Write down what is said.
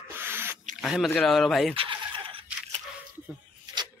ऐसे मत करा करो भाई।